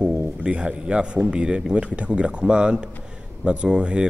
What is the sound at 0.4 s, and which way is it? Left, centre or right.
A man's voice, right.